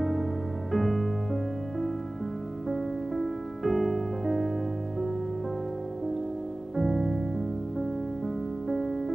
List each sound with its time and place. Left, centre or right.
0.7 s music: centre
6.8 s music: centre